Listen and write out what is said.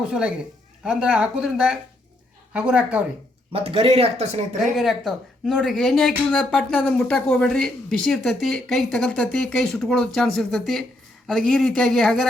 ಉಸುಲಾಗಿರಿ ಅಂದ್ರೆ ಹಾಕೋದ್ರಿಂದ ಹಗುರ ಆಕ್ಕಾವ್ರಿ. ಮತ್ತೆ ಗರಿ ಗರಿ ಆಗ್ತಾವ ಸ್ನೇಹಿತರೆ. ಗರಿ ಗರಿ ಆಗ್ತಾವೆ ನೋಡ್ರಿ. ಎಣ್ಣೆ ಹಾಕಿದ್ರೆ ಪಟ್ನ ಅದನ್ನ ಮುಟ್ಟಕ್ಕೆ ಹೋಗ್ಬೇಡ್ರಿ, ಬಿಸಿ ಇರ್ತೈತಿ, ಕೈಗೆ ತಗಲ್ತೈತಿ, ಕೈ ಸುಟ್ಕೊಳ್ಳೋದು ಚಾನ್ಸ್ ಇರ್ತೈತಿ. ಅದಕ್ಕೆ ಈ ರೀತಿಯಾಗಿ ಹಗರ.